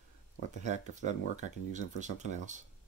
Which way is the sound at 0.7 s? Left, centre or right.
Centre.